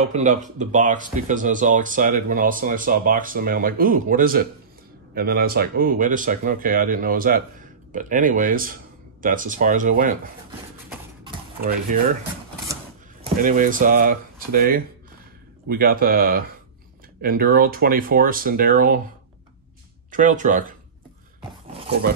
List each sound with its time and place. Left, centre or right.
0.0 s speech: centre
11.6 s speech: right
20.1 s speech: centre